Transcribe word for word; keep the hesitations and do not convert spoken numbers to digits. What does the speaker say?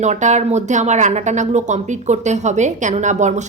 নটার মধ্যে আমার রান্না টান্নাগুলো কমপ্লিট করতে হবে, কেননা বর্মশাই।